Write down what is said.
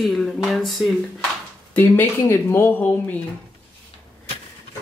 They're making it more homey.